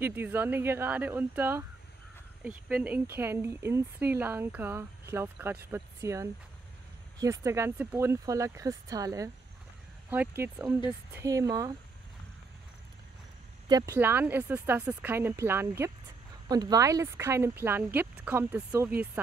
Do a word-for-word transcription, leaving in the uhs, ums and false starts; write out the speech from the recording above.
Geht die Sonne gerade unter. Ich bin in Kandy in Sri Lanka. Ich laufe gerade spazieren. Hier ist der ganze Boden voller Kristalle. Heute geht's um das Thema. Der Plan ist es, dass es keinen Plan gibt. Und weil es keinen Plan gibt, kommt es so, wie es sein.